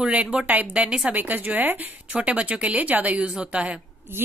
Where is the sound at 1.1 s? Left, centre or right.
Right.